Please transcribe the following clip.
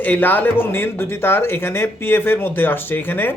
এই লাল এবং নীল দুটি তার এখানে পিএফ এর মধ্যে আসছে। এখানে।